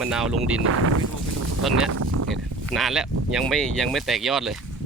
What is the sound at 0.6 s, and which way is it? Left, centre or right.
Speech, right.